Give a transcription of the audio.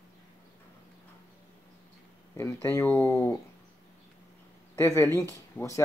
Ele tem o TV Link, você